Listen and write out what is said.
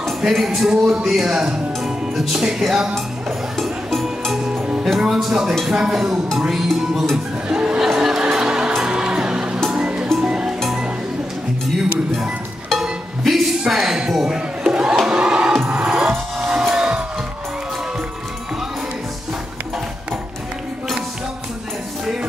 Heading toward the checkout. Everyone's got their crappy little green Woolies bag. And you whip out this bad boy. Oh yes. And everybody stops and they're staring.